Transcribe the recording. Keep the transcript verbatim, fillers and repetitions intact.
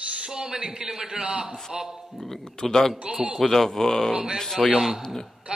Туда, куда в своем.